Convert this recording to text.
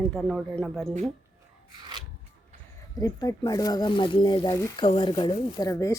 ಅಂತ ನೋಡೋಣ ಬನ್ನಿ. ರಿಪಾಟ್ ಮಾಡುವಾಗ ಮೊದಲನೇದಾಗಿ ಕವರ್ಗಳು, ಈ ಥರ ವೇಸ್ಟ್.